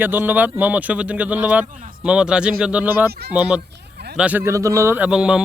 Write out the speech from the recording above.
ধন্যবাদ, মোহাম্মদ শফিউদ্দিনকে ধন্যবাদ, মোহাম্মদ রাজিমকে ধন্যবাদ, মোহাম্মদ রাশেদকে ধন্যবাদ এবং মোহাম্মদ।